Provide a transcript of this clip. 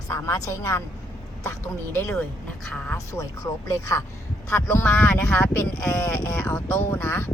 สามารถใช้งาน จากตรงนี้ได้เลยนะคะ สวยครบเลยค่ะ ถัดลงมานะคะเป็นแอร์ออโต้นะ